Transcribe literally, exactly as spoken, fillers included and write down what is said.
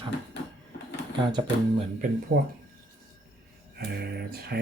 ครับ ก็จะเป็นเหมือนเป็นพวก ใช้